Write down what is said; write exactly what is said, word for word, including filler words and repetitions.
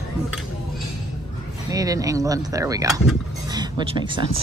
Made in England. There we go. Which makes sense.